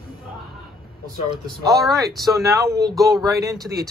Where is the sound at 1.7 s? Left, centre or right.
Centre.